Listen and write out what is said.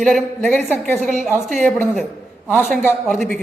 ചിലരും ലഹരി കേസുകളിൽ അറസ്റ്റ് ചെയ്യപ്പെടുന്നത് ആശങ്ക വർദ്ധിപ്പിക്കുന്നു.